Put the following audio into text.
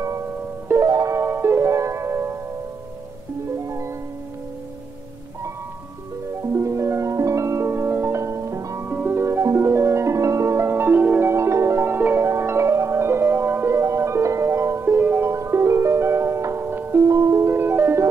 (no speech)